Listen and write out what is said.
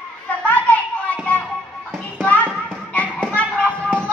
Sebagai pelajar Islam dan umat Rasulullah.